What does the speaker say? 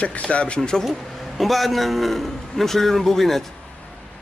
شك الساعة باش نشوفوا ومن بعد نمشوا للبوبينات.